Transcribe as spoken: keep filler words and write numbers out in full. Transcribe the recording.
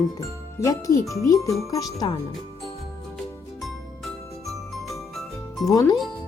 Які квіти у каштана? Вони